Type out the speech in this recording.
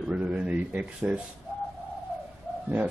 Get rid of any excess. Now